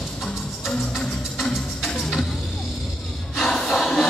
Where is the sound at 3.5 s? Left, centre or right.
Centre.